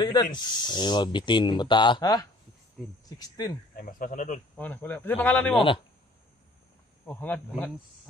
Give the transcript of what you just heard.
Edad. Ay, mabitin mata. Ha? 16. 16. Ay, mas mas na dol. Oh, na, wala. Kasi pangalan nimo? Na. Oh, hangad, hangad.